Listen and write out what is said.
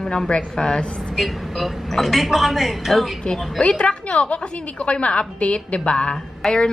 Muna ang breakfast. Update mo kami. Okay. Uy, track nyo ako kasi hindi ko kayo ma-update, 'di ba? Iron.